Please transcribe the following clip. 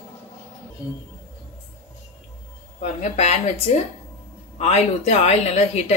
பாருங்கள், பேன் வச்சு ஆயில் ஊற்றி ஆயில் நல்லா ஹீட்.